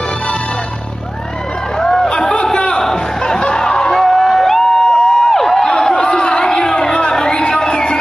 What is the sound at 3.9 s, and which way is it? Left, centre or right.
Music, centre.